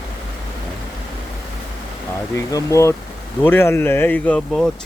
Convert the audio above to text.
아주 이거 뭐 노래할래? 이거 뭐.